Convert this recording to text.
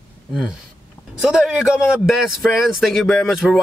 So there you go, mga best friends. Thank you very much for watching.